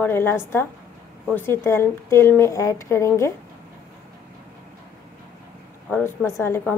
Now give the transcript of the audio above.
और एलास था उसी तेल में ऐड करेंगे और उस मसाले को हम।